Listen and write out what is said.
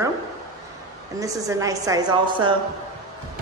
And this is a nice size also.